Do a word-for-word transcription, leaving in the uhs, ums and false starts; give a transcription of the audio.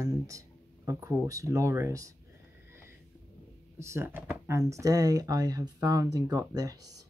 And of course lorries. So, and today I have found and got this.